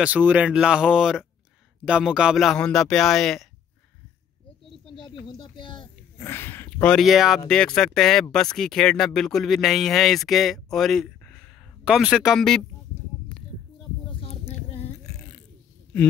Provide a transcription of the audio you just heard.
कसूर एंड लाहौर दा मुकाबला होंदा पिया है। और ये आप देख सकते हैं बस की खेड़ना बिल्कुल भी नहीं है इसके, और कम से कम भी।